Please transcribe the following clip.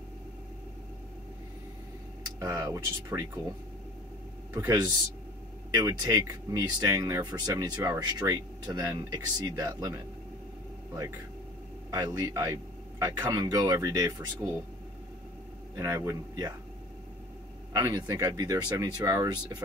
Which is pretty cool, because it would take me staying there for 72 hours straight to then exceed that limit. Like, I come and go every day for school, and I wouldn't, yeah. I don't even think I'd be there 72 hours if